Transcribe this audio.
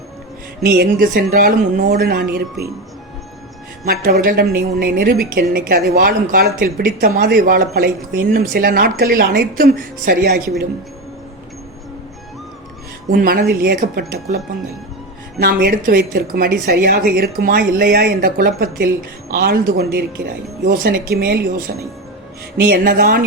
நீ எங்கு சென்றாலும் உன்னோடு நான் இருப்பேன். மற்றவர்களிடம் நீ உன்னை நிரூபிக்க நினைக்காதே. வாழும் காலத்தில் பிடித்த மாதிரி வாழ பழகிக்கோ. இன்னும் சில நாட்களில் அனைத்தும் சரியாகிவிடும். உன் மனதில் ஏகப்பட்ட குழப்பங்கள். நாம் எடுத்து வைத்திருக்கும் அடி சரியாக இருக்குமா இல்லையா என்ற குழப்பத்தில் ஆழ்ந்து கொண்டிருக்கிறாய். யோசனைக்கு மேல் யோசனை. நீ என்னதான்